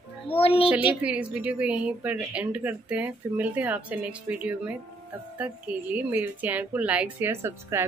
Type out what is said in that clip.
वो नीचे। चलिए फिर इस वीडियो को यहीं पर एंड करते हैं, फिर मिलते हैं आपसे नेक्स्ट वीडियो में। तब तक के लिए मेरे चैनल को like, share, subscribe.